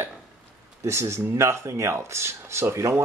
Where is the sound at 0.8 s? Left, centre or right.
Right.